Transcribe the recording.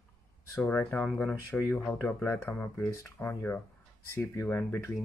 So right now I'm gonna show you how to apply thermal paste on your CPU and between